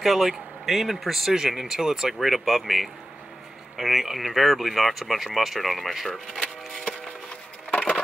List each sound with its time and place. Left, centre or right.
0.0 s speech: centre
7.7 s wood: left